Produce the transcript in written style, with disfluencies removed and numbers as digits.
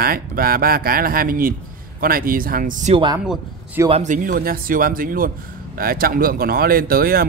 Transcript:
Và ba cái là 20.000. Con này thì hàng siêu bám luôn, siêu bám dính luôn nhá, siêu bám dính luôn. Đấy, trọng lượng của nó lên tới.